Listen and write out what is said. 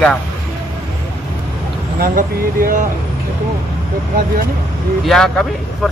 Menanggapi dia itu ke pengadilan ini? Ya, kami.